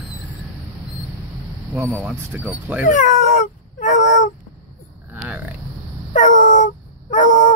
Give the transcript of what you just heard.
Wilma wants to go play with. All right.